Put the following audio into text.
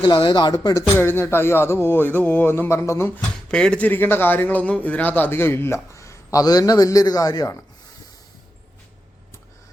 അതായത് അടുപ്പെടുത്ത് കഴിഞ്ഞിട്ട് അയ്യോ അത് പോവോ ഇത് പോവോ എന്നും പറഞ്ഞിട്ടൊന്നും പേടിച്ചിരിക്കേണ്ട കാര്യങ്ങളൊന്നും ഇതിനകത്ത് അധികം ഇല്ല. അത് തന്നെ വലിയൊരു കാര്യമാണ്.